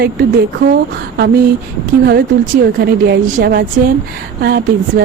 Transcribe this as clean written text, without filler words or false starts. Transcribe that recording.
একটু দেখো আমি কিভাবে তুলছি। ওইখানে ডিআইজি সাহেব আছেন, প্রিন্সিপাল।